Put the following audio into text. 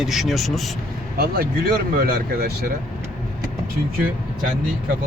Ne düşünüyorsunuz? Valla gülüyorum böyle arkadaşlara. Çünkü kendi kafa